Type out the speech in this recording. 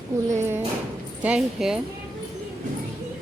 સ્કૂલે જાય છે.